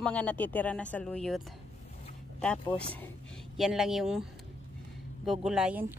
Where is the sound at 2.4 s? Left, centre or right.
Centre.